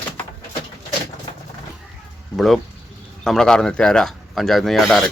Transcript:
ഇവളും നമ്മുടെ കാർന്നെത്തിയാരാ പഞ്ചായത്ത് ഞാൻ.